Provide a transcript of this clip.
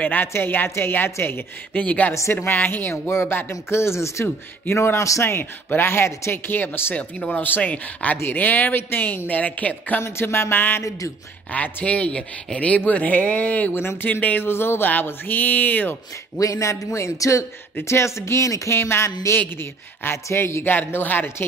I tell you, I tell you, I tell you. Then you got to sit around here and worry about them cousins too. You know what I'm saying? But I had to take care of myself. You know what I'm saying? I did everything that I kept coming to my mind to do. I tell you. And it would, hey, when them 10 days was over, I was healed. Went and took the test again and came out negative. I tell you, you got to know how to take